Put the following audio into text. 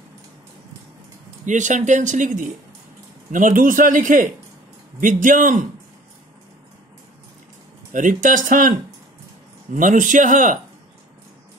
ये सेंटेंस लिख दिए। नंबर दूसरा लिखे, विद्याम रिक्त स्थान मनुष्यः।